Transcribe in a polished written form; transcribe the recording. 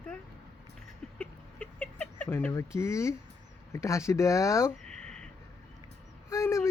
ময়না পাখি, একটা হাসি দাও। ময়না।